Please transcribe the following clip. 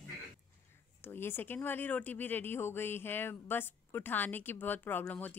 तो ये सेकंड वाली रोटी भी रेडी हो गई है। बस उठाने की बहुत प्रॉब्लम होती।